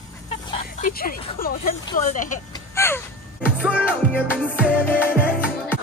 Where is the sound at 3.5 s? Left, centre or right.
Centre.